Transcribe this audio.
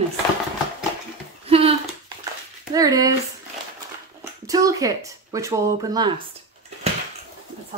There it is. The toolkit, which we'll open last. That's